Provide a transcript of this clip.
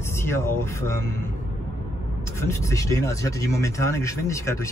Hier auf 50 stehen. Also ich hatte die momentane Geschwindigkeit durch